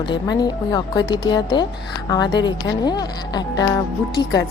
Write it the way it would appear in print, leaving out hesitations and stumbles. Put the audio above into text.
মানে ওই অক্ষয় তৃতীয়াতে আমাদের এখানে একটা বুটিক আছে।